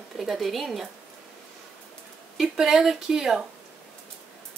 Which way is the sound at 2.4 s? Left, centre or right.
Centre.